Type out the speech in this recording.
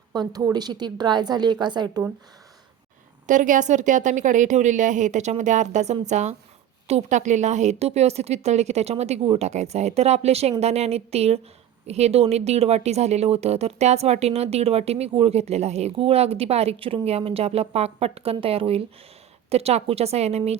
पण थोडीशी ती ड्राय झाली एका साईडून. तर गॅसवरती आता मी कढई ठेवलेली आहे, त्याच्यामध्ये अर्धा चमचा तूप टाकलेलं आहे. तूप व्यवस्थित वितळले की त्याच्यामध्ये गूळ टाकायचा आहे. तर आपले शेंगदाणे आणि तीळ हे दोन्ही 1.5 वाटी झालेलं होतं, तर त्याच वाटीनं 1.5 वाटी मी गूळ घेतलेला आहे. गूळ अगदी बारीक चिरून घ्या, म्हणजे आपला पाक पटकन तयार होईल. तर चाकूच्या साहाय्याने मी